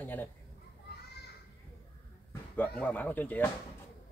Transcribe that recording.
Nha anh em. Rồi qua mã của chú anh chị ơi.